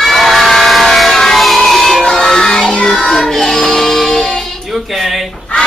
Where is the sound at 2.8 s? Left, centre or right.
Left.